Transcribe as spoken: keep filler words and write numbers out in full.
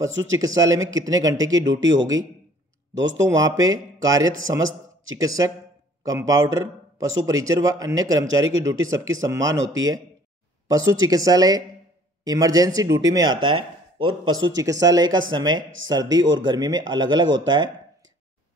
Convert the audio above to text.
पशु चिकित्सालय में कितने घंटे की ड्यूटी होगी? दोस्तों वहाँ पे कार्यरत समस्त चिकित्सक, कंपाउंडर, पशु परिचर व अन्य कर्मचारी की ड्यूटी सबकी समान होती है। पशु चिकित्सालय इमरजेंसी ड्यूटी में आता है और पशु चिकित्सालय का समय सर्दी और गर्मी में अलग अलग होता है।